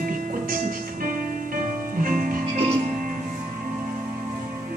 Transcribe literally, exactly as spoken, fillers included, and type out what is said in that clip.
꽃인지도 모른다.